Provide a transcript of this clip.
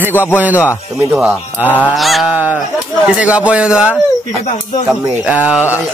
Kasi gwapo niyo to ah. Kami duha. Ah. Kasi gwapo niyo to ah. Kami. Ah.